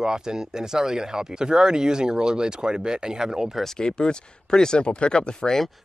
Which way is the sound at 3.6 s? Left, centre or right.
Centre.